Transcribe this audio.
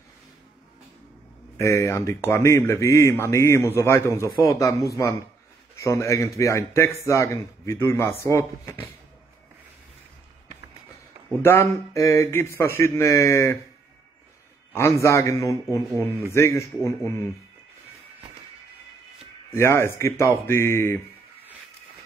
An die Kohanim, Leviim, Aniim und so weiter und so fort. Dann muss man schon irgendwie einen Text sagen, Vidui Maasrot. Und dann gibt es verschiedene Ansagen und Segen und ja, es gibt auch die